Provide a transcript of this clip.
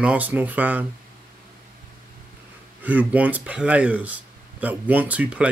An Arsenal fan who wants players that want to play.